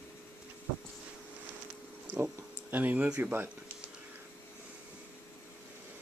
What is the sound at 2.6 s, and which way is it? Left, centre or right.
Speech, right.